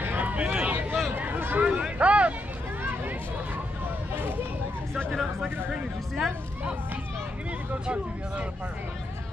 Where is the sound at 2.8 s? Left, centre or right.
Right.